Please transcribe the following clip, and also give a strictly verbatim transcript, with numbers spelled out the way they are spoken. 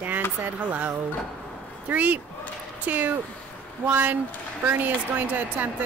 Dan said hello. Three, two, one. Bernie is going to attempt this.